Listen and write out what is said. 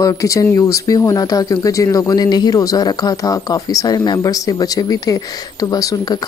Kitchen use भी होना था, क्योंकि जिन लोगों ने नहीं रोज़ा रखा था, काफ़ी सारे मेंबर्स थे, बच्चे भी थे, तो बस उनका।